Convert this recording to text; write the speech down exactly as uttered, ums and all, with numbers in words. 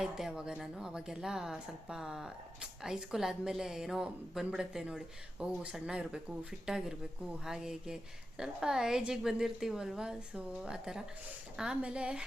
ಇದ್ದೆ ಅವಾಗ ನಾನು. ಅವಾಗೆಲ್ಲ ಸ್ವಲ್ಪ ಹೈಸ್ಕೂಲ್ ಆದಮೇಲೆ ಏನೋ ಬಂದ್ಬಿಡುತ್ತೆ ನೋಡಿ, ಓ ಸಣ್ಣ ಇರಬೇಕು, ಫಿಟ್ಟಾಗಿರಬೇಕು, ಹಾಗೆ ಹೀಗೆ, ಸ್ವಲ್ಪ ಏಜಿಗೆ ಬಂದಿರ್ತೀವಲ್ವ, ಸೊ ಆ ಥರ. ಆಮೇಲೆ.